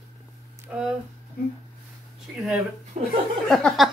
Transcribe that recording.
She can have it.